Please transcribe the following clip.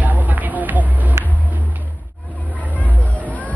Awak pakai bubuk.